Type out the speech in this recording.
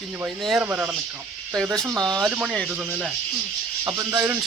ഇനി വൈകുന്നേരം വരെ അവിടെ നിൽക്കണം. ഇപ്പം ഏകദേശം 4 മണിയായിട്ട് സമയം അല്ലേ? അപ്പോൾ എന്തായാലും.